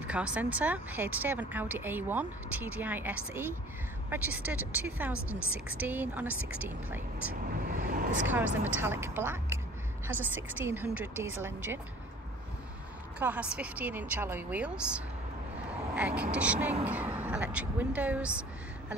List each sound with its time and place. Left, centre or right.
0.0 s speech: centre
7.6 s vehicle: right
8.3 s speech: centre
13.2 s speech: centre
15.9 s speech: centre